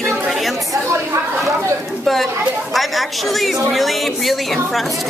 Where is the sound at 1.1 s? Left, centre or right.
Right.